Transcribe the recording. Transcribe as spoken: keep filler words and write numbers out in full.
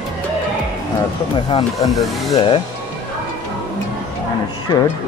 Uh, put my hand under there, and it should.